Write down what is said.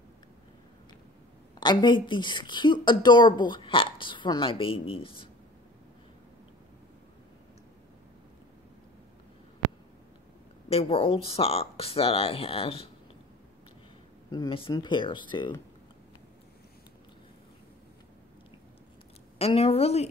I made these cute, adorable hats for my babies. They were old socks that I had. Missing pairs too. And they're really